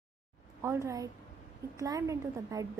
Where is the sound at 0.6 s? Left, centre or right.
Centre.